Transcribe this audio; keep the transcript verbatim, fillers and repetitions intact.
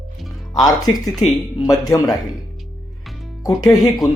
आर्थिक स्थिती मध्यम राहील. कुठेही गुंतवणूक.